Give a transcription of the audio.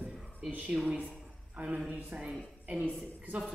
Is she always, I remember you saying, any, because often.